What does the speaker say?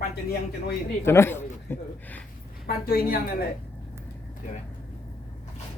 ปันจะเนียงจะนุย จะนุย ปันจุยเนียงนั่นแหละ ใช่ไหม